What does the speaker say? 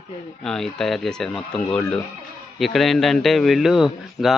ఇది తయారు చేసేది మొత్తం గోల్డ్. ఇక్కడ ఏంటంటే వీళ్ళు.